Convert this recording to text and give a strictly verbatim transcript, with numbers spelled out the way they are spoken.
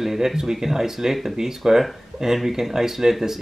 It, so we can isolate the b square and we can isolate this.